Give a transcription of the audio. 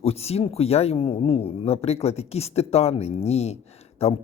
Оцінку я йому, ну, наприклад, якісь титани, ні. Там.